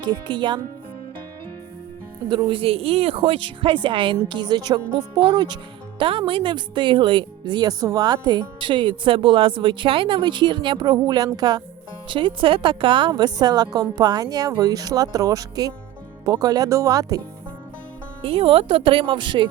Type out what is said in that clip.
Киян. Друзі, і хоч хазяїн кізочок був поруч, та ми не встигли з'ясувати, чи це була звичайна вечірня прогулянка, чи це така весела компанія вийшла трошки поколядувати. І от, отримавши